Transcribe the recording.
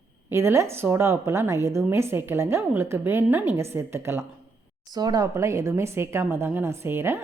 இதில் சோடா உப்புலாம் நான் எதுவுமே சேர்க்கலைங்க. உங்களுக்கு வேணும்னா நீங்கள் சேர்த்துக்கலாம். சோடா உப்புலாம் எதுவுமே சேர்க்காம தாங்க நான் செய்கிறேன்.